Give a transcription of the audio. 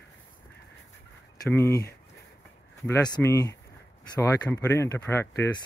to me, bless me so I can put it into practice.